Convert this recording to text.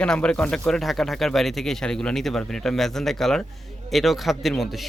নাম্বারে কন্ট্যাক্ট করে ঢাকার বাইরে থেকে এই শাড়িগুলো নিতে পারবেন। এটা ম্যাজেন্টা কালার, এটাও খাদ্যের মধ্যে।